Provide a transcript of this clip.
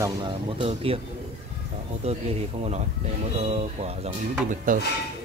Dòng motor kia. Đó, motor kia thì không có nói, đây là motor của dòng inverter.